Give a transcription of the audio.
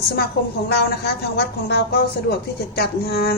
สมาคมของเรานะคะ ทางวัดของเราก็สะดวกที่จะจัดงาน